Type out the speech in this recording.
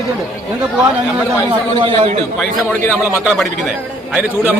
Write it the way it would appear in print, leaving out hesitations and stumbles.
നിങ്ങൾക്ക് പോകാൻ പൈസ മുടക്കി നമ്മളെ മക്കളെ പഠിപ്പിക്കുന്നത്, അതിന് ചൂട്.